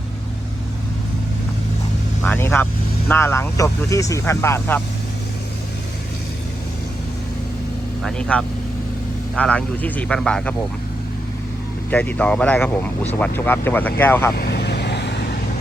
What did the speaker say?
มานี่ครับ หน้าหลังจบอยู่ที่ 4,000 บาทครับ มานี่ครับ หน้าหลังอยู่ที่ 4,000 บาทครับผม สนใจติดต่อมาได้ครับผม อุสวัสดิ์โชคอัพจังหวัดสระแก้วครับ